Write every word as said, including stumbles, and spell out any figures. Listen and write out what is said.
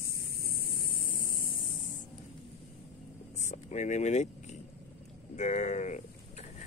Mene-mene iki.